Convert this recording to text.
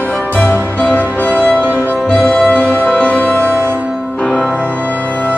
(no speech)